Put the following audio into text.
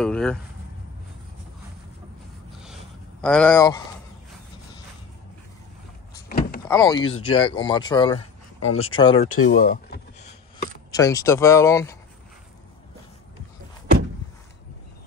Here. And now, I don't use a jack on my trailer, on this trailer to change stuff out on.